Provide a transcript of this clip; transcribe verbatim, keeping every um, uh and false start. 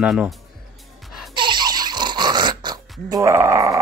No.